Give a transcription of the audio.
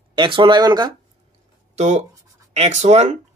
X1 Y1 का, तो x1।